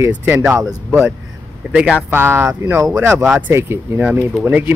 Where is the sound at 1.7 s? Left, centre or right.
Centre.